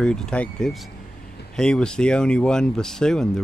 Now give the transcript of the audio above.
True Detectives. He was the only one pursuing the